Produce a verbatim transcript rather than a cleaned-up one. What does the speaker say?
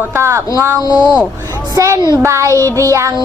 ตอบงองู เส้นใบเรียง